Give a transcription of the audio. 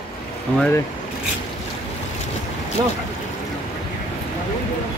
हमारे।